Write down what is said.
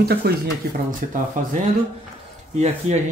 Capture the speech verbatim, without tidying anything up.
Muita coisinha aqui para você estar fazendo. E aqui a gente